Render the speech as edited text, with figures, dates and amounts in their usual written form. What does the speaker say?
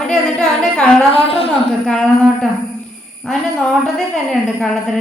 എന്നിട്ട് അവന്റെ കള്ളനോട്ടം നോക്ക്, കള്ളനോട്ടം. അവന്റെ നോട്ടത്തിൽ തന്നെയുണ്ട് കള്ളത്തരം.